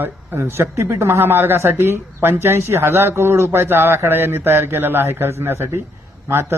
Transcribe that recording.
शक्तीपीठ महामार्गासाठी 85,000 करोड रुपयाचा आराखडा यांनी तयार केलेला आहे खर्चण्यासाठी. मात्र.